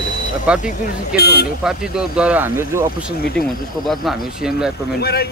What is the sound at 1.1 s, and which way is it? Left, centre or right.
Speech, left.